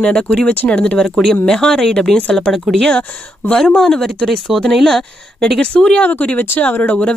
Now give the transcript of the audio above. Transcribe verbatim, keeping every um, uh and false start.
குறி வச்சு நடந்துட்டு வரக்கூடிய மெகா ரைடு அப்படின்னு சொல்லப்படக்கூடிய வருமான வரித்துறை சோதனையில நடிகர் சூர்யாவை குறி வச்சு அவரோட உறவு.